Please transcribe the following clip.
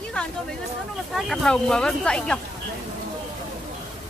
Cắt đồng mà vẫn dãy kìa.